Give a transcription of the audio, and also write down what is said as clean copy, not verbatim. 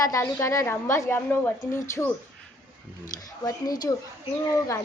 તાલુકાના રામવાસ ગામનો વતની છું. હું.